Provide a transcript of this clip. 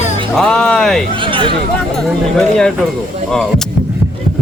Hi, ശരി, ഇവന് ഞാൻ ഇട്ട് കൊടുക്കും. ആ.